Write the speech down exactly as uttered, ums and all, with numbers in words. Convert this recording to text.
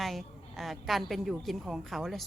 เอ่อการเป็นอยู่กินของเขาและ